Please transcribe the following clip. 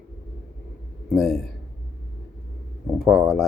นี่ หลวงพ่ออะไร